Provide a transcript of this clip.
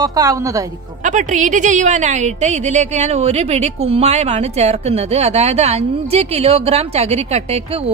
ആവുന്നതായിരിക്കും. അപ്പൊ ട്രീറ്റ് ചെയ്യുവാനായിട്ട് ഇതിലേക്ക് ഞാൻ ഒരു പിടി കുമ്മായമാണ് ചേർക്കുന്നത്. അതായത് 5 കിലോഗ്രാം ചകിരിക്കട്ടയ്ക്ക്